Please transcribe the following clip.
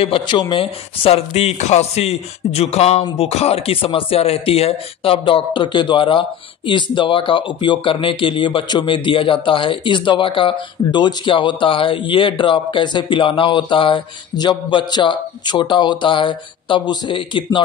बच्चों में सर्दी, खांसी, जुकाम, बुखार की समस्या रहती है, तब डॉक्टर के द्वारा इस दवा का उपयोग करने के लिए बच्चों में दिया जाता है। इस दवा का डोज क्या होता है, ये ड्रॉप कैसे पिलाना होता है, जब बच्चा छोटा होता है तब उसे कितना।